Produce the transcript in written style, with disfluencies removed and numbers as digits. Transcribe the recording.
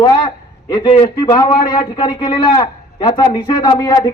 आहे. हे जे एसटी भाववाढ या ठिकाणी केलेला आहे, त्याचा निषेध आम्ही या ठिकाणी.